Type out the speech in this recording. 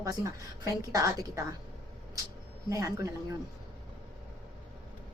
Kasi nga, friend kita, ate kita. Hinayaan ko na lang yun.